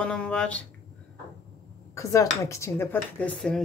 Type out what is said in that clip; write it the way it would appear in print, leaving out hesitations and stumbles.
Soğanım var. Kızartmak için de patateslerin.